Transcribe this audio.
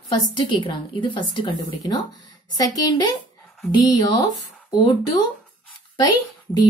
First கேக்குறாங்க. இது first கண்டுபிடிக்கணும். Second D of O2 by D.